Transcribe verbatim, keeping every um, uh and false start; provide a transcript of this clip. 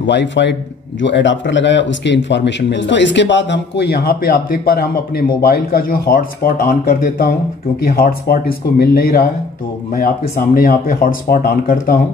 Wifi जो adapter लगाया उसके इंफॉर्मेशन मिल रहा है। तो इसके बाद हमको यहाँ पे आप देख पा रहे हैं, हम अपने मोबाइल का जो हॉटस्पॉट ऑन कर देता हूँ, क्योंकि हॉटस्पॉट इसको मिल नहीं रहा है, तो मैं आपके सामने यहाँ पे हॉटस्पॉट ऑन करता हूँ।